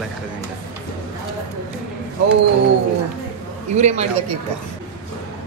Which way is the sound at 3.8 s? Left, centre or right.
Centre.